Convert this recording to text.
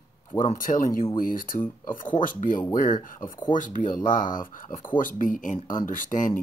What I'm telling you is to, of course, be aware, of course, be alive, of course, be in understanding.